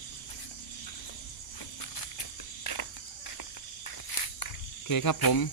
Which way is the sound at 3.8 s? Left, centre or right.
Left.